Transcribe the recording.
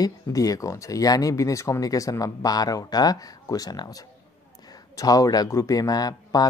दिएको हुन्छ। यानि बिजनेस कम्युनिकेसनमा 12वटा क्वेसन आउँछ, 6वटा ग्रुप एमा, 5।